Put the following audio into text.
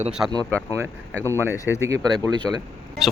একদম 7 নম্বর প্ল্যাটফর্মে, একদম মানে শেষ দিকেই প্রায় বললেই চলে। সো।